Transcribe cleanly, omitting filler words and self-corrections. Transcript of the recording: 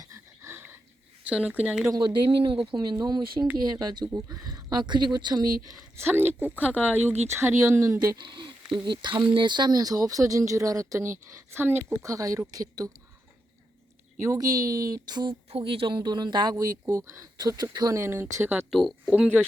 저는 그냥 이런 거 내미는 거 보면 너무 신기해가지고. 아, 그리고 참 이 삼잎국화가 여기 자리였는데 여기 담내 싸면서 없어진 줄 알았더니 삼잎국화가 이렇게 또 여기 두 포기 정도는 나고 있고 저쪽 편에는 제가 또 옮겨.